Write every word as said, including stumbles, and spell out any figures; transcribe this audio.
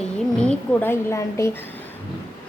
మీకు కూడా ఇలాంటి.